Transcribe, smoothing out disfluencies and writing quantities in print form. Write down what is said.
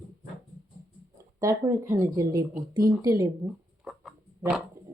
তারপর এখানে যে লেবু, 3টে লেবু।